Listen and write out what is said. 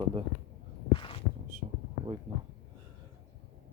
Де все видно.